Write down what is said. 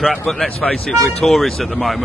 Trap, but let's face it, we're tourists at the moment.